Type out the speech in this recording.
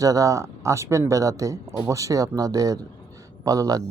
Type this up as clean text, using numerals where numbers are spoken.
যারা আসবেন বেড়াতে অবশ্যই আপনাদের ভালো লাগবে।